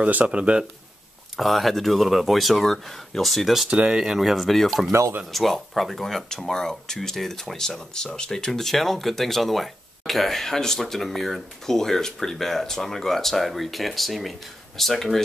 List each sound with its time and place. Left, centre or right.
0.0 s speech: right
1.3 s speech: centre
3.7 s speech: centre